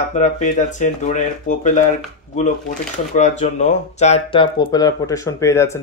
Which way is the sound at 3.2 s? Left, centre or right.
Left.